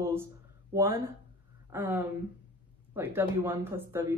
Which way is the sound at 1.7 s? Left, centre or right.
Centre.